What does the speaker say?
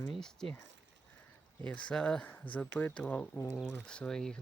Місті і все запитував у своїх.